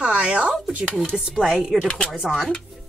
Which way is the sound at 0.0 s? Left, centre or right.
Right.